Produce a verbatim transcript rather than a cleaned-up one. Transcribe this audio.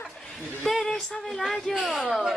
Teresa Velayo.